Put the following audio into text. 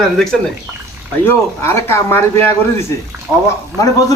দেখছেন না ভাইও, আরে কাম মারি বিয়া করে দিছে মানে।